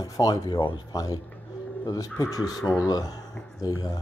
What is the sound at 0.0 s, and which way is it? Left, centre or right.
Speech, left.